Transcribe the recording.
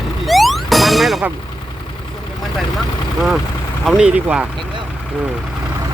มันไหมหรอครับ มันไปหรือมั้ง เอานี่ดีกว่า เก่งแล้ว เออ